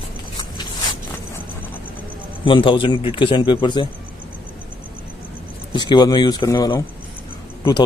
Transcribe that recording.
1000 grid के sand paper से। इसके बाद मैं यूज़ करने वाला हूँ।